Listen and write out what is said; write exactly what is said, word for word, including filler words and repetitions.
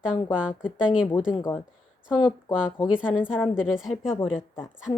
땅과 그 땅의 모든 것, 성읍과 거기 사는 사람들을 살펴버렸다.